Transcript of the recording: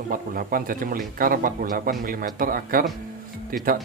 48, jadi melingkar 48 mm agar tidak